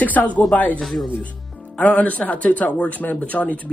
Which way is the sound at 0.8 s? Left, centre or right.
Centre.